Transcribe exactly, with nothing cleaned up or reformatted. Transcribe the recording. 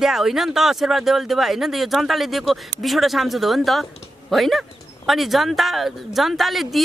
दिया होइन नि त, शेरबहादुर देउवाले दिए होइन नि त, यो जनताले दिएको बिसवटा सांसद हो नि त, होइन? अनि जनता जनताले दिए।